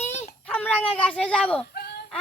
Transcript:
কামরাঙা গাছে যাব।